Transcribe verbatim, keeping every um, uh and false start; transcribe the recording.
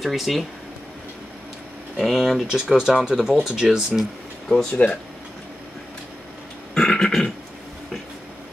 three C, and it just goes down through the voltages and goes through that.